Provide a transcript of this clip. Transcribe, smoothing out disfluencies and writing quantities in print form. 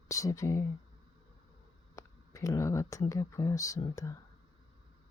집이 빌라 같은 게 보였습니다.